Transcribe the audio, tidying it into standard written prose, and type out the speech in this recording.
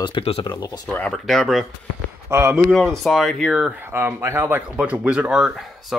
Let's pick those up at a local store, Abracadabra. Moving on to the side here, I have like a bunch of wizard art. So